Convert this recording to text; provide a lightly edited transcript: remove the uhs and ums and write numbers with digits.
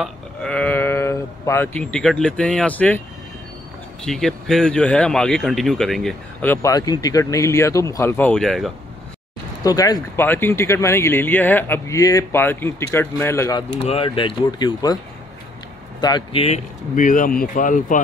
Parking ticket लेते हैं यहाँ से, ठीक है, फिर जो है हम आगे कंटिन्यू करेंगे। अगर पार्किंग टिकट नहीं लिया तो मुखालफा हो जाएगा। तो guys parking ticket मैंने ये ले लिया है। अब ये पार्किंग टिकट मैं लगा दूंगा डैशबोर्ड के ऊपर ताकि मेरा मुखालफा।